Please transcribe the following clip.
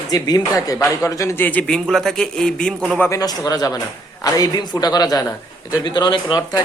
যে বিম থাকে বাড়ি করার জন্য, যে বিমগুলো থাকে, এই বিম কোনোভাবে নষ্ট করা যাবে না, আর এই বিম ফুটা করা যায় না। এটার ভিতরে অনেক রড থাকে।